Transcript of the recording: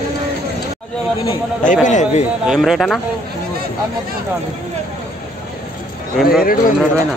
అయిపోయినాయి. ఏం రేట్ అన్నా? ఏం రేట్ పోయిందా?